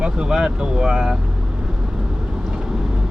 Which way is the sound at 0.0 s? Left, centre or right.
Right.